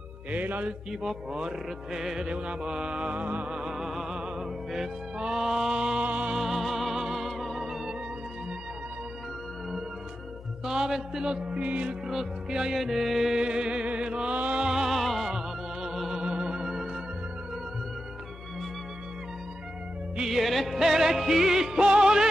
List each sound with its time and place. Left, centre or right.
0.3 s music: right
1.0 s a man's voice: centre
2.2 s mantra: right
2.7 s a man's voice: centre
3.1 s mantra: right
3.4 s music: centre
6.3 s music: centre
10.6 s a man's voice: centre
12.1 s a man's voice: centre
13.4 s music: centre
14.6 s music: centre
15.0 s music: centre
20.2 s music: centre